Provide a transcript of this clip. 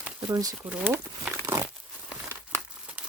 이런 식으로.